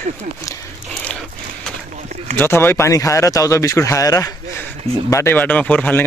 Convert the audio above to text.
जथाभावी पानी खाएर चाउचाउ बिस्कुट खाएर बाटै बाटोमा फोहोर फाल्ने।